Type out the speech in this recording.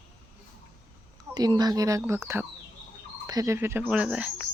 3 ভাগের 1 ভাগ থাক, ফেটে ফেটে পড়ে যায়।